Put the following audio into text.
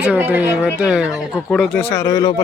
ఇవైతే ఒక కూడా వచ్చేసి 60 లోపల.